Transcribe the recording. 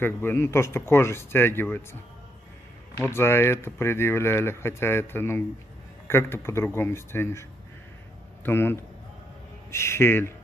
Как бы, ну, то, что кожа стягивается. Вот за это предъявляли, хотя это, ну, как ты по-другому стянешь. Там вот щель.